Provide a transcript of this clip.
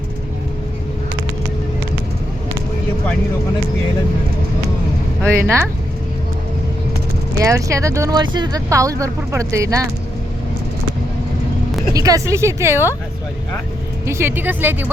पहिले पाणी लोकांना प्यायला मिळत होतं. होय ना? यावर्षी आता 2 वर्ष होतात, पाऊस भरपूर पडतोय ना. ही कसली शेती आहे हो? सॉरी हा. ही शेती कसली आहे ती?